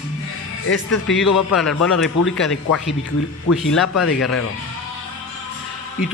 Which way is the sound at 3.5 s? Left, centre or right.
Left.